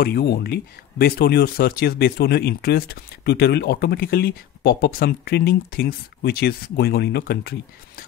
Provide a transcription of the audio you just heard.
You only. Based on your searches, based on your interest, Twitter will automatically pop up some trending things which is going on in your country.